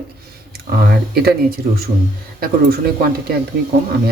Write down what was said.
আর এটা নিয়েছি রসুন। দেখো রসুনের কোয়ান্টিটি একদমই কম, আমি